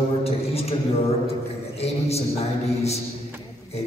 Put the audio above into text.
Over to Eastern Europe in the 80s and 90s.